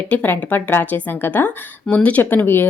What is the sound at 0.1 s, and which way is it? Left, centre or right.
Speech, centre.